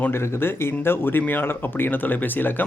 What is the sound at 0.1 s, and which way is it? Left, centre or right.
Speech, left.